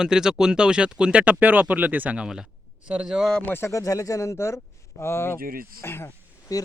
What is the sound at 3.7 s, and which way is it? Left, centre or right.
Speech, left.